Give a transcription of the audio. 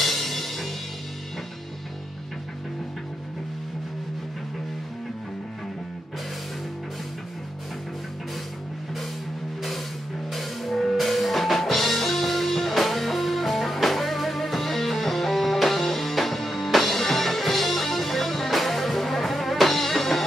(no speech)